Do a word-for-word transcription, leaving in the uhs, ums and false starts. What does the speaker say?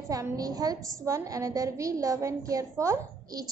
Family helps one another. We love and care for each.